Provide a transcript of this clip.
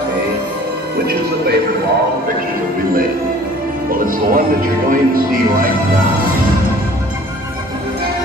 Me, which is the favorite of all the pictures that we made? Well, it's the one that you're going to see right now.